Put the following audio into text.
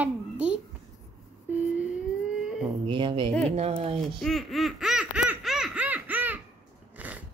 हो गया, very nice.